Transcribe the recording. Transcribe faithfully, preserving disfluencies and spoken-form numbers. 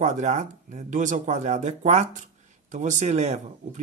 Quadrado, né? dois ao quadrado é quatro. Então, você eleva o